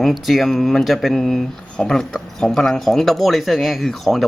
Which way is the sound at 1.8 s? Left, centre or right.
Centre.